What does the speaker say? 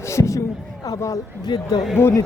শিশু, আবাল, বৃদ্ধ, বনিতা।